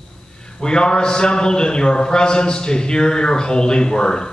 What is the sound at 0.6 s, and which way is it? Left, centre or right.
A man's voice, left.